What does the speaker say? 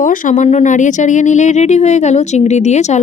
সামান্য নাড়িয়ে চাড়িয়ে নিলেই রেডি হয়ে গেল চিংড়ি দিয়ে চাল।